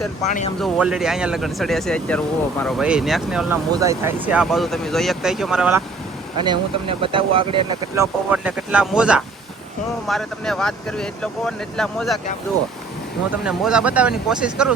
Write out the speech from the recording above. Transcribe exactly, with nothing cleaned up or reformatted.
પાણી આમ જો ઓલરેડી અહીંયા લગન સડે છે અત્યારે. ઓ મારો ભાઈ, નેક્સ્ટ લેવલના મોજાઈ થાય છે આ બાજુ, તમે જોઈ શકતા છો મારા વાલા. અને હું તમને બતાવું આગળ એટલે કેટલો પવન ને કેટલા મોજા. હું મારે તમને વાત કરવી, એટલો પવન ને એટલા મોજા કે આમ જુઓ, હું તમને મોજા બતાવવાની કોશિશ કરું.